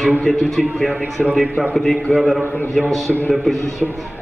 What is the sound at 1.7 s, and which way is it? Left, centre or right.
A man's voice, centre.